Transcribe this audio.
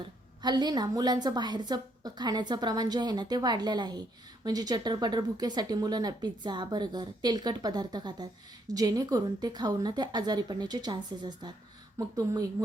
हल्ली ना मुलांचं बाहेरचं खाण्याचं प्रमाण जे आहे ना ते वाढलेलं आहे. म्हणजे चटरपटर भुकेसाठी मुलांना पिझ्झा, बर्गर, तेलकट पदार्थ खातात, जेणेकरून ते खाऊन ना ते आजारी पडण्याचे चान्सेस असतात. मग तुम्ही.